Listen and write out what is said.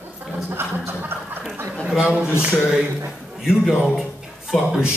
As it turns out. But I will just say, you don't fuck with.